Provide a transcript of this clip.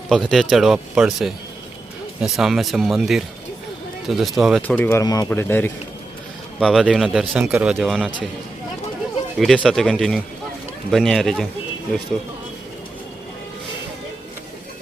પગથિયા ચડવા પડશે ને સામે છે મંદિર. તો દોસ્તો, હવે થોડી વારમાં આપણે ડાયરેક્ટ બાબાદેવના દર્શન કરવા જવાના છે. વિડીયો સાથે કન્ટિન્યુ બન્યા રહેજો દોસ્તો.